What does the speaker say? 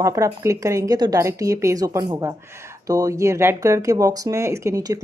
वहाँ पर आप क्लिक करेंगे तो डायरेक्ट ये पेज ओपन होगा। तो ये रेड कलर के बॉक्स में इसके नीचे।